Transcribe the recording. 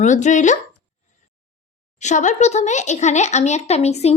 অনুরোধ রইল। সবার প্রথমে এখানে আমি একটা মিক্সিং